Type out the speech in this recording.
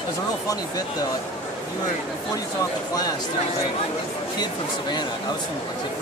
There's a real funny bit though. Before you taught the class, there was a kid from Savannah. I was from, like I said,